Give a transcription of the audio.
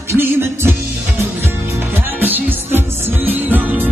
Takni me ti, kad čistom svilom.